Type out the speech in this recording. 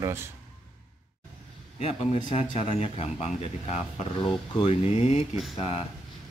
Terus ya pemirsa, caranya gampang. Jadi cover logo ini kita